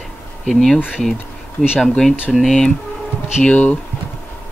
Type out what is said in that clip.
A new field which I'm going to name geo.